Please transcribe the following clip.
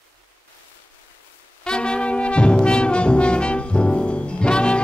(no speech)